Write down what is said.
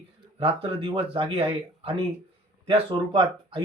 रात्र दिवस जागी आहे आणि त्या स्वरूपात.